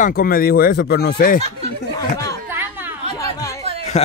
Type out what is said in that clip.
Blanco me dijo eso, pero no sé.